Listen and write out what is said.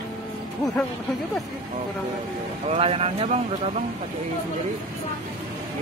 Kurang juga sih. Kurang. Kalau layanannya Bang, menurut Abang KCI sendiri?